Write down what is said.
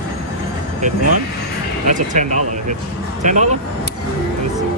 Hit one. That's a $10 hit. $10?